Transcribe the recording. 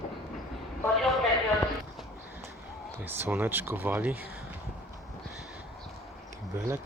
Tutaj słoneczko wali. Kibelek.